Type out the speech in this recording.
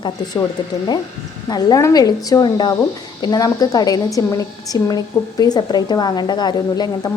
കത്തിച്ച് കൊടുത്തിട്ടുണ്ട്. നല്ലോണം വെളിച്ചം ഉണ്ടാവും. പിന്നെ നമുക്ക് കടയിൽ നിന്ന് ചിമ്മിണിക്കുപ്പി സെപ്പറേറ്റ് വാങ്ങേണ്ട കാര്യമൊന്നുമില്ല. ഇങ്ങനത്തെ.